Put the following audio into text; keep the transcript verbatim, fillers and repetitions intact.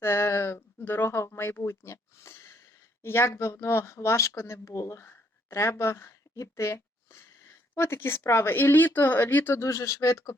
це дорога в майбутнє. Як би воно важко не було, треба йти. Отакі справи. І літо, літо дуже швидко.